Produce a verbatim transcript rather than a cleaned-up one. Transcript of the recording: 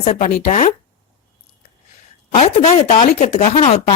பண்ணிட்டேன். அடுத்ததான் இதை தாளிக்கிறதுக்காக நான் ஒரு